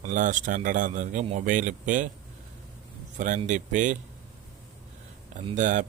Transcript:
நல்லா ஸ்டாண்டர்டாக இருந்திருக்கு. மொபைல் இப்போ, ஃப்ரெண்ட் இப்போ, எந்த ஆப்.